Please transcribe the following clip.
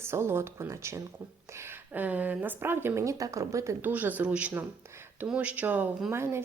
Солодку начинку. Насправді мені так робити дуже зручно, тому що в мене